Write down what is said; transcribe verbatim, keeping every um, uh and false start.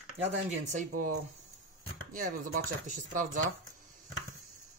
Ja dałem więcej, bo nie wiem, zobaczę, jak to się sprawdza.